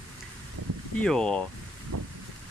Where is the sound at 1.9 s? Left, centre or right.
Right.